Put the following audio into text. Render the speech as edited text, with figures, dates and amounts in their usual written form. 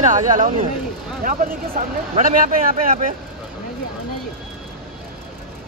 आगे अलाउ नहीं है। यहाँ पर देखिए सामने। मैडम यहाँ पे, यहाँ पे, यहाँ पे।